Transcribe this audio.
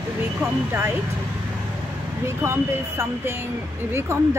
Recomb diet. Recomb is something, Recomb.